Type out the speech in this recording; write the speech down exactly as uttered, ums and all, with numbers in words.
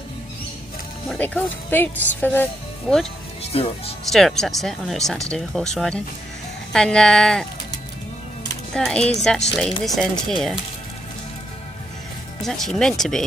What are they called? Boots for the wood? Stirrups. Stirrups, that's it. I know it's something to do with horse riding. And uh, that is actually, this end here, is actually meant to be.